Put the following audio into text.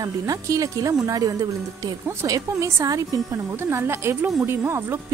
அப்படின்னா கீழே கீழே முன்னாடி வந்து விழுந்துக்கிட்டே இருக்கும். ஸோ எப்போவுமே சாரீ பின் பண்ணும்போது நல்லா எவ்வளோ முடியுமோ அவ்வளோ.